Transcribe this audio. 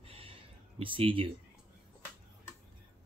We see you.